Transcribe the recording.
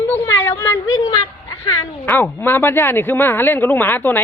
ลูกมาแล้วมันวิ่งมาหาหนู เอ้ามาบ้านย่านี่คือมาหาเล่นกับลูกหมาตัวไหน